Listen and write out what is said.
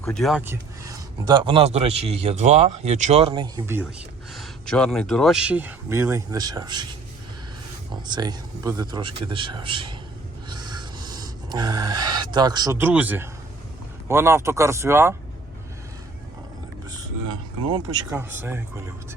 Кодіаки. Да, у нас, до речі, їх є два, є чорний і білий. Чорний дорожчий, білий дешевший. Оцей буде трошки дешевший. Так що, друзі, вона Автокарс.ua. Кнопочка, все як у.